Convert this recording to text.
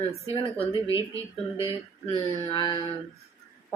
சிவனுக்கு வந்து வேட்டி, துண்டு.